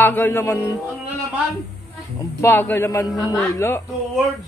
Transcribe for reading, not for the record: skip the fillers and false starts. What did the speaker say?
Bagal naman. Ano na naman? Ang bagal naman humula. Two words.